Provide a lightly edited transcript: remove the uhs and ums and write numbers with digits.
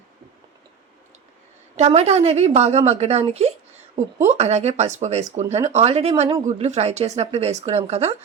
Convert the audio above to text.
టమాటా అనేవి బాగా మగ్గడానికి ఉప్పు అలాగే పసుపు వేసుకుంటున్నాను. ఆల్రెడీ మనం గుడ్లు ఫ్రై చేసినప్పుడు వేసుకున్నాం కదా.